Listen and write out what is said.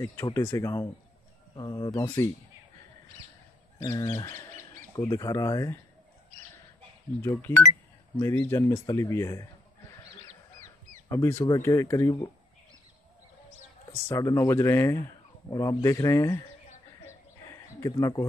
एक छोटे से गांव रौंसी को दिखा रहा है, जो कि मेरी जन्मस्थली भी है। अभी सुबह के करीब 9:30 बज रहे हैं और आप देख रहे हैं कितना कोहरा।